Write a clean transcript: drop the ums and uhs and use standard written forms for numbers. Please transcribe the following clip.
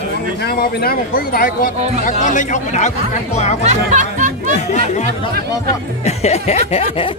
ណាមកពីណាមកអង្គុយក្បែរគាត់គាត់លេងអុកបដៅគាត់កាន់កអាវគាត់គាត់។